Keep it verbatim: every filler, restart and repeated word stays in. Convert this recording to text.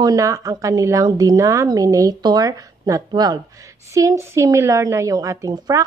Na ang kanilang denominator na twelve. Since similar na yung ating fraction,